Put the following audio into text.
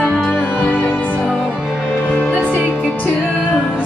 So let's take it to